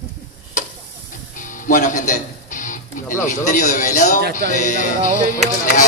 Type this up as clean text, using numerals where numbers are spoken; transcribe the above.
Bueno, gente, el misterio develado. Les